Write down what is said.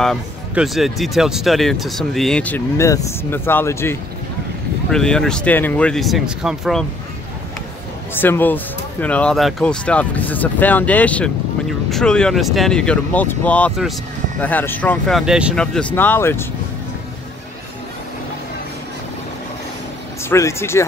Goes a detailed study into some of the ancient myths, mythology, really understanding where these things come from, symbols, you know, all that cool stuff, because it's a foundation. When you truly understand it, you go to multiple authors that had a strong foundation of this knowledge. It's really teaching you